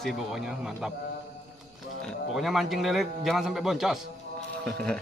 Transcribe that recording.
Sih pokoknya mantap. Pokoknya mancing lele jangan sampai boncos.